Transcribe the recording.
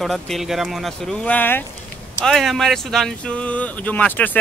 थोड़ा तेल गर्म होना शुरू हुआ है। और हमारे सुधांशु जो मास्टर।